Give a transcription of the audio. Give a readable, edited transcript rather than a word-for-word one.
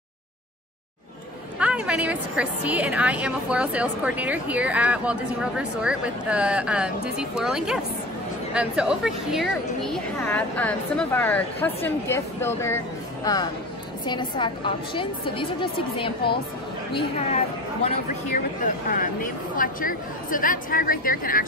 Hi, my name is Christy, and I am a floral sales coordinator here at Walt Disney World Resort with the Disney Floral and Gifts. So over here we have some of our custom gift builder Santa sack options. So these are just examples. We have one over here with the name Fletcher. So that tag right there can actually